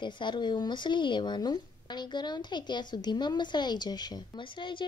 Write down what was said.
સારું એવું મસળી લેવાનું. પાણી ગરમ થાય ત્યાં સુધીમાં મસળાઈ જશે. મસળાઈ.